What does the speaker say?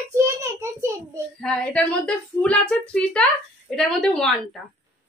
হ্যাঁ, এটার মধ্যে ফুল আছে 3টা, এটার মধ্যে 1টা।